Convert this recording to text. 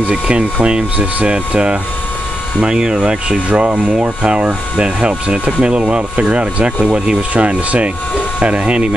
That Ken claims is that my unit will actually draw more power than it helps, and it took me a little while to figure out exactly what he was trying to say. I had a handyman.